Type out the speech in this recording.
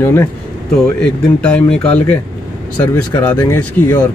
ने, तो एक दिन टाइम निकाल के सर्विस करा देंगे इसकी और।